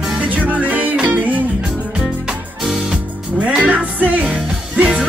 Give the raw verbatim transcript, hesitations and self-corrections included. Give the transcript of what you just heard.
Did you believe me when I say this?